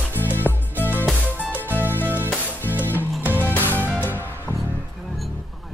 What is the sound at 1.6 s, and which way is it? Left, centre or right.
Music, right.